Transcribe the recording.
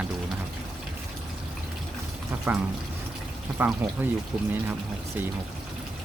ดูนะครับ ถ้าฝั่ง6ก็อยู่กลุ่มนี้นะครับ6 4 6